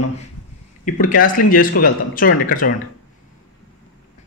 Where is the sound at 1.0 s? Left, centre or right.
Left.